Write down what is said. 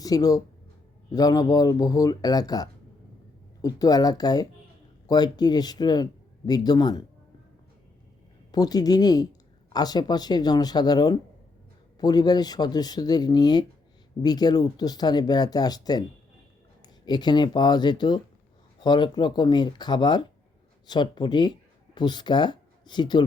ছিল জনবল বহুল এলাকা। উক্ত এলাকায় কয়েকটি রেস্টুরেন্ট বিদ্যমান। প্রতিদিনই আশেপাশের জনসাধারণ পরিবারের সদস্যদের নিয়ে বিকেলে উক্ত স্থানে বেড়াতে আসতেন। এখানে পাওয়া যেত হরেক রকমের খাবার, চটপটি, ফুচকা, শীতল।